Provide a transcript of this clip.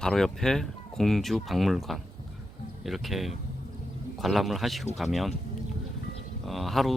바로 옆에 공주박물관 이렇게 관람을 하시고 가면 하루.